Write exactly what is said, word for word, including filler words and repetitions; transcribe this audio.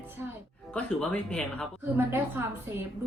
ใช่ ก็ถือว่าไม่แพงนะครับ คือมันได้ความ safe.